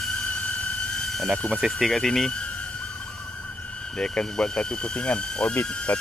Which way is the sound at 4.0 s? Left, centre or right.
Left.